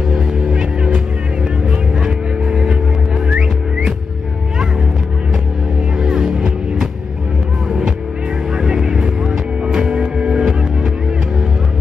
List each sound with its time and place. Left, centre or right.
0.1 s music: centre
0.5 s music: centre
5.9 s music: centre
8.5 s music: centre